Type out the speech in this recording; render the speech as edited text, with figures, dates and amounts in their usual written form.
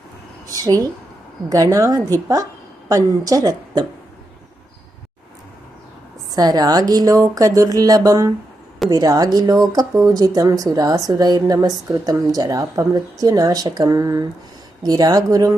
Shri Ganadhipa Pancharatnam. ಸರಾಗಿಲೋಕದುರ್ಲಭಂ ವಿರಾಗಿಲೋಕಪೂಜಿತಂ ಸುರಾಸುರೈರ್ನಮಸ್ಕೃತಂ ಜರಾಪಮೃತ್ಯುನಾಶಕಂ ಗಿರಾಗುರುಂ.